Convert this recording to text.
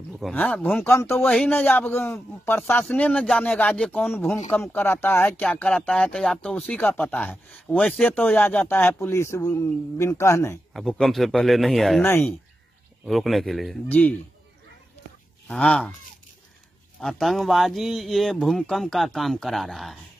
भूकंप? हाँ, भूकंप तो वही ना, अब प्रशासन न जानेगा जे कौन भूकंप कराता है, क्या कराता है, तो आप तो उसी का पता है। वैसे तो आ जाता है पुलिस बिन कहने। भूकंप से पहले नहीं आया? नहीं, रोकने के लिए। जी हाँ, आतंकवादी ये भूकंप का काम करा रहा है।